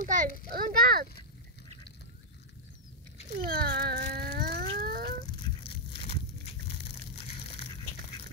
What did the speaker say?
God. Oh my God.